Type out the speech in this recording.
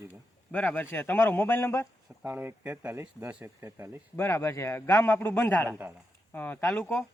બરાબર છે. તમારો મોબાઈલ નંબર? 97143 10143. બરાબર છે. ગામ આપણું બંધાળા, બંધાળા. તાલુકો?